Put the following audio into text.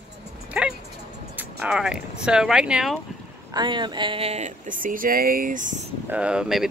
Okay. All right. So right now I am at the CJ's, maybe.